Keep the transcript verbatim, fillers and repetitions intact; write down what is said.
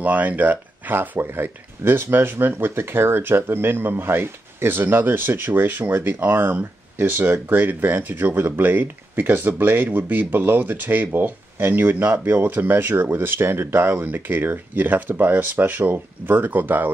Aligned at halfway height. This measurement with the carriage at the minimum height is another situation where the arm is a great advantage over the blade, because the blade would be below the table and you would not be able to measure it with a standard dial indicator. You'd have to buy a special vertical dial.